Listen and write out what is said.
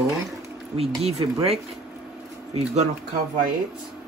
We give a break. We're gonna cover it.